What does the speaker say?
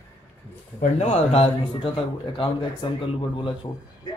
पढ़ने वाला था आज मैं, सोचा था अकाउंट का एग्जाम कर लूँ, बट बोला छोड़।